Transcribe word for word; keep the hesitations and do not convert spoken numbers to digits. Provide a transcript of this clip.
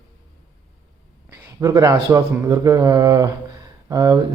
ഇവർക്കൊരാശ്വാസം, ഇവർക്ക്.